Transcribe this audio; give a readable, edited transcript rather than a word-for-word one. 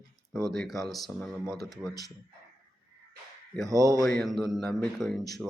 ఉదయకాల సమయంలో మొదటి వచ్చు, యెహోవా యందు నమ్మిక ఉంచు.